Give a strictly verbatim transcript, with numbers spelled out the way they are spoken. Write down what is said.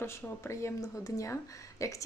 Хорошого, приємного дня. Як